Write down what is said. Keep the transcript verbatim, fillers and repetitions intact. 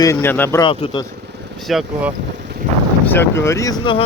Я набрав тут от всякого, всякого різного.